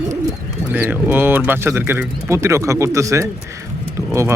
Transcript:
মানে ওর বাচ্চাদেরকে প্রতিরক্ষা করতেছে। তো ও।